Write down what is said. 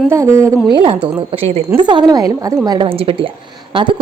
എന്താ അത് മുയലാന്ന് തോന്നുന്നു. പക്ഷേ ഇത് എന്ത് സാധനമായാലും അത് ഇവന്മാരുടെ വഞ്ചിപ്പെട്ടിയാണ്. അത്.